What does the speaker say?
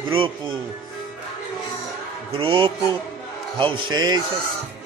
Grupo Raul Seixas.